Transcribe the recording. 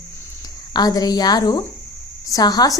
ಆದರೆ ಯಾರು ಸಾಹಸ.